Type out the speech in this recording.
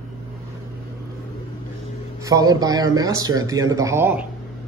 Followed by our master at the end of the hall.